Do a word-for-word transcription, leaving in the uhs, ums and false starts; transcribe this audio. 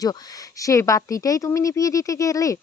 সেই বাতিটাই তুমি নিভিয়ে দিতে গেলে।